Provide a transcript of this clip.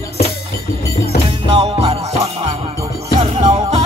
सोरनाव खारसननांगौ सोरनाव।